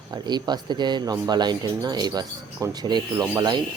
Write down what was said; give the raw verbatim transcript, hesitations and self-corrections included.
আর এই পাশ থেকে লম্বা লাইন টেনে না, এই পাশ কোণ ছেড়ে একটু লম্বা লাইন।